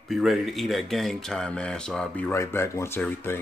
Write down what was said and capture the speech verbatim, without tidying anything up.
Be ready to eat at game time, man. So I'll be right back once everything.